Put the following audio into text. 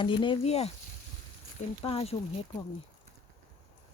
นดิเนเวีย เป็นป่าชุมเห็ดพวกนี้